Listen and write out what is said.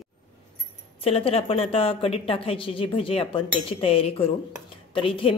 चला तर आपण आता कढीत टाकायचे जे भजे आपण त्याची तयारी करू. तर इथे.